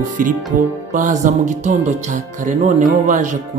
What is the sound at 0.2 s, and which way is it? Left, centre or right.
Speech, right.